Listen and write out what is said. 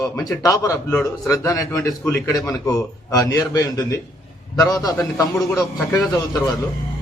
మంచి టాపర్ ఆ పిల్లోడు. శ్రద్ధ అనేటువంటి స్కూల్ ఇక్కడే మనకు నియర్ బై ఉంటుంది. తర్వాత అతని తమ్ముడు కూడా చక్కగా చదువుతారు వాళ్ళు.